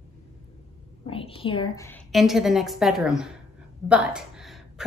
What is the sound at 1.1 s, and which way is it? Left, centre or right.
A woman's voice, centre.